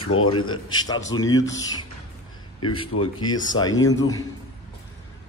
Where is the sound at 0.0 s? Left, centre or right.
Left.